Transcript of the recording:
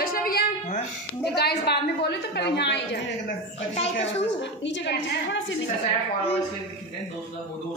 वैष्णव भैया गाइस बाद में बोले तो पहले यहाँ आई जाए। नीचे कर, थोड़ा सा नीचे।